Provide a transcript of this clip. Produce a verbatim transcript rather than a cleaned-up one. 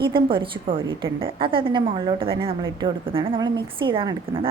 ഇതും പൊരിച്ച് കോരിയിട്ടുണ്ട്. അത് അതിന്റെ മുകളിലോട്ട് തന്നെ നമ്മൾ ഇട്ട് കൊടുക്കുന്നതാണ്. നമ്മൾ മിക്സ് ചെയ്താണ് എടുക്കുന്നത്.